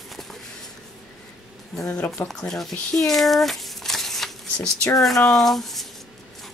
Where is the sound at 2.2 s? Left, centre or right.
Left.